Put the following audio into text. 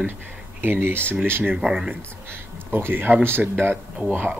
in the simulation environment. Okay, having said that,